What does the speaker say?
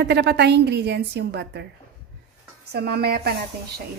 Natira pa tayong ingredients, yung butter. So, mamaya pa natin siya.